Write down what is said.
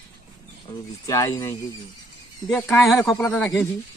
अभी चार्ज नहीं है। देख काय हरे खपलाटा राखेছি।